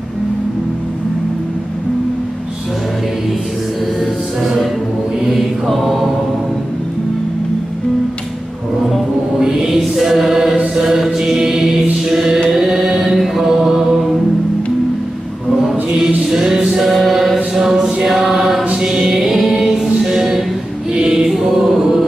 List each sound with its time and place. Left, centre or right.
4.0 s music: centre
5.3 s mantra: centre
9.4 s music: centre
10.7 s chant: centre
12.5 s mantra: centre
16.3 s music: centre
17.6 s chant: centre
18.0 s choir: centre
18.6 s chant: right
18.9 s music: centre
21.1 s choir: centre